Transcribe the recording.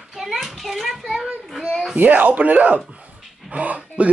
Can I play with this? Yeah, open it up. Look at